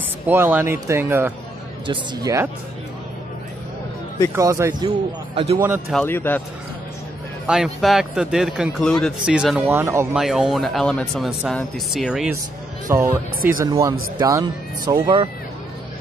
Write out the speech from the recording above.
Spoil anything just yet, because I do want to tell you that I in fact did conclude season 1 of my own Elements of Insanity series. So season 1's done, it's over.